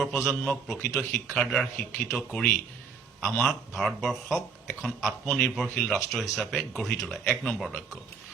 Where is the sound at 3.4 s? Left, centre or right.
Centre.